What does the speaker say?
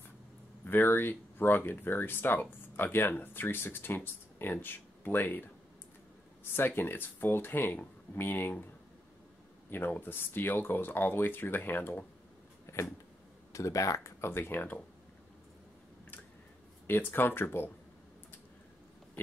Very rugged, very stout. Again, 3/16 inch blade. Second, it's full tang, meaning, you know, the steel goes all the way through the handle and to the back of the handle. It's comfortable.